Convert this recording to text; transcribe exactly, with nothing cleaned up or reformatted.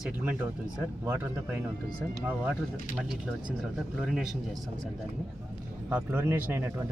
Settlement అవుతుంది sir. Water అంతా పైన ఉంటుంది సార్. ఆ వాటర్ మళ్ళీ ఇట్లా వచ్చిన తర్వాత క్లోరినేషన్ చేస్తాం సార్ దాన్ని. ఆ క్లోరినేషన్ అయినటువంటి.